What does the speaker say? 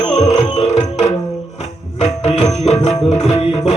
ವಿದೇಶಿ ಹುಡುಗಿ.